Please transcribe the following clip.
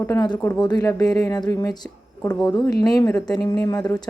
ಫೋಟೋನಾದರೂ ಕೊಡ್ಬೋದು, ಇಲ್ಲ ಬೇರೆ ಏನಾದರೂ ಇಮೇಜ್ ಕೊಡ್ಬೋದು. ಇಲ್ಲಿ ನೇಮ್ ಇರುತ್ತೆ, ನಿಮ್ಮ ನೇಮ್ ಆದರೂ.